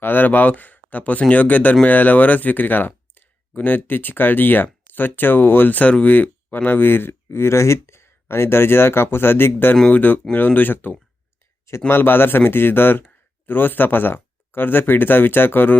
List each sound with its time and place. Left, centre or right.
0.0 s speech: left
7.3 s speech: left